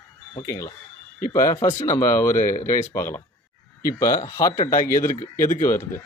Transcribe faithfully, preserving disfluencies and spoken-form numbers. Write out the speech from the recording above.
ஓகேங்களா? இப்போ ஃபஸ்ட்டு நம்ம ஒரு ரிவைஸ் பார்க்கலாம். இப்போ ஹார்ட் அட்டாக் எதற்கு எதுக்கு வருது?